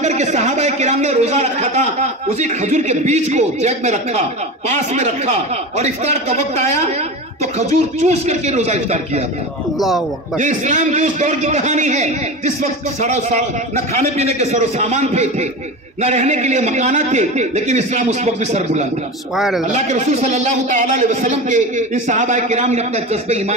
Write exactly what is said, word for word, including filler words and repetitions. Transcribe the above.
के सहाबा किराम ने रोजा रखा था, उसी खजूर के बीज को जेब में रखा, पास में रखा और इफ्तार का वक्त आया तो खजूर चूस करके रोजा इफ्तार किया था। ये इस्लाम की उस दौर की कहानी है जिस वक्त सड़ा न खाने पीने के सरो सामान थे, थे न रहने के लिए मकाना थे, लेकिन इस्लाम उस वक्त भी सरबुलंद था। अल्लाह के रसूल सल्लल्लाहु तआला अलैहि वसल्लम के इन सहाबा किराम ने अपना जज्बे ईमान।